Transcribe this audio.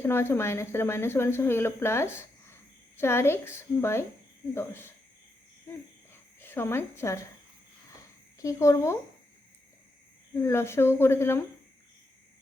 এখানেও আছে মাইনাস, তাহলে মাইনাস মাইনাস হয়ে গেল plus 4 x by 10 সমান 4। কী করব? লসাগু করে দিলাম।